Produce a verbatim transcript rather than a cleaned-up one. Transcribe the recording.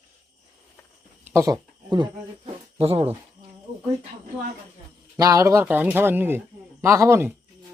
বসো কুলু, বসে পড়ো। না, আটবার আমি খাবার নাকি? মা খাবো নি?